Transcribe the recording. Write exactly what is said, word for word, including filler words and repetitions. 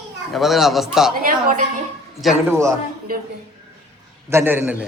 അപ്പൊ അതാണ് അവസ്ഥ. ഇജ്ജ് അങ്ങോട്ട് പോവാ, ഇതെന്റെ വരുന്നല്ലേ.